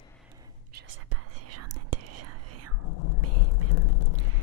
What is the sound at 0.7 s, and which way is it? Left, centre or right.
Whispering, right.